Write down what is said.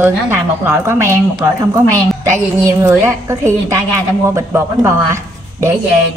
Thường á là một loại có men, một loại không có men. Tại vì nhiều người á, có khi người ta ra người ta mua bịch bột bánh bò để về.